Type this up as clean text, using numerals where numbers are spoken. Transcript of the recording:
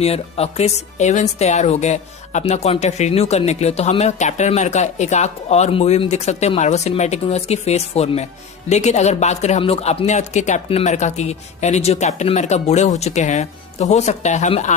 और Chris Evans तैयार हो गए अपना कॉन्ट्रैक्ट रिन्यू करने के लिए, तो हमें कैप्टन अमेरिका एक आग और मूवी में दिख सकते हैं Marvel cinematic universe की फेज 4 में। लेकिन अगर बात करें हम लोग अपने अर्थ के कैप्टन अमेरिका की, यानी जो कैप्टन अमेरिका बूढ़े हो चुके हैं, तो हो सकता है हमें।